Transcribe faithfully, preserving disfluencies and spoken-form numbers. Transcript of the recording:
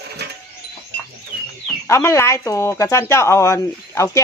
เอามันหลายตัวกะซั่นเจ้าเอาอันเอาแก้ว